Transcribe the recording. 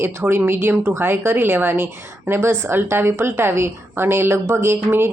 એ થોડી medium two high કરી લેવાની અને બસ અલટાવી પલટાવી અને લગભગ 1 મિનિટ.